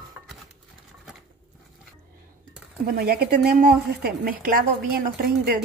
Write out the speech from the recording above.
Bueno, ya que tenemos mezclado bien los tres ingredientes.